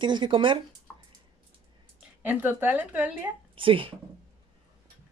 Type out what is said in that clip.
Tienes que comer? ¿En total en todo el día? Sí.